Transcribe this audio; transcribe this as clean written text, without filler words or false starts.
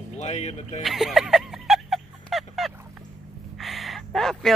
Lay in the damn lake. I feel